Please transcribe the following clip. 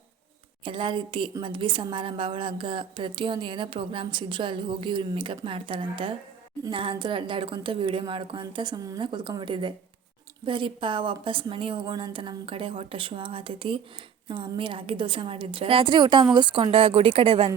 ಎಲ್ಲ ರೀತಿ ಮದ್ವೆ ಸಮಾರಂಭ ಒಳಗೆ ಪ್ರತಿಯೊಂದು ಏನೋ ಪ್ರೋಗ್ರಾಮ್ಸ್ ಇದ್ರು ಅಲ್ಲಿ ಹೋಗಿ ಇವ್ರು ಮೇಕಪ್ ಮಾಡ್ತಾರಂತ. ನಾ ಅಂತೂ ಅಡ್ಡಾಡ್ಕೊಂತ ವೀಡಿಯೋ ಮಾಡ್ಕೊಂತ ಸುಮ್ಮನೆ ಕುತ್ಕೊಂಡ್ಬಿಟ್ಟಿದ್ದೆ. ಬರ್ರಿಪ್ಪ, ವಾಪಸ್ ಮನೆಗೆ ಹೋಗೋಣ ಅಂತ. ನಮ್ಮ ಕಡೆ ಹೊಟ್ಟೆ ಹಶುವಾಗತೈತಿ. ನಮ್ಮ ಮಮ್ಮಿ ರಾಗಿ ದೋಸೆ ಮಾಡಿದ್ರು. ರಾತ್ರಿ ಊಟ ಮುಗಿಸ್ಕೊಂಡ ಗುಡಿ ಕಡೆ ಬಂದೆ.